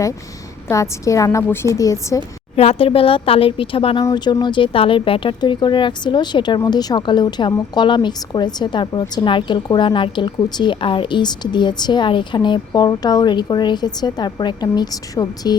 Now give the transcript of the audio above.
তো আজকে রান্না বসিয়ে দিয়েছে। রাতের বেলা তালের পিঠা বানানোর জন্য যে তালের ব্যাটার তৈরি করে রাখছিল সেটার মধ্যে সকালে উঠে আম্মু কলা মিক্স করেছে, তারপর হচ্ছে নারকেল কোড়া, নারকেল কুচি আর ইস্ট দিয়েছে। আর এখানে পরোটাও রেডি করে রেখেছে। তারপর একটা মিক্সড সবজি।